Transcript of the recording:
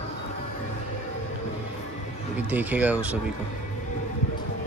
अभी देखेगा वो सभी को।